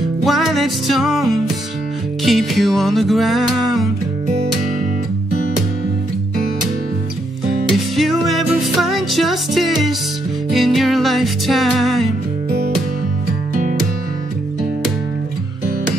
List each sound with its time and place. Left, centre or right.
0.2 s music: centre
7.7 s music: centre
12.4 s music: right